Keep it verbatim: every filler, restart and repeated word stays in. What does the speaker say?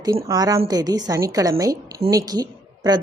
ஆறாம் தேதி சனிக்கிழமை. இன்னைக்கு.